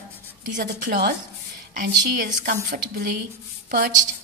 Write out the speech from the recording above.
These are the claws, and she is comfortably perched.